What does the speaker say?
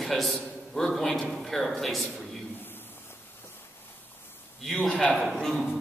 Because we're going to prepare a place for you. You have a room.